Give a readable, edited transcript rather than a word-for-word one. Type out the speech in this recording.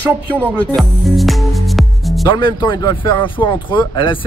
Champion d'Angleterre. Dans le même temps, ils doivent faire un choix entre la